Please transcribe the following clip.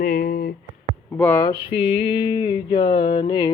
বাঁশি জানে।